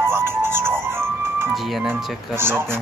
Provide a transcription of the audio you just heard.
GNN check कर लेते हैं।